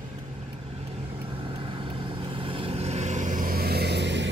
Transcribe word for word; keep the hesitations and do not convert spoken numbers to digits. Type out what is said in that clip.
(no speech)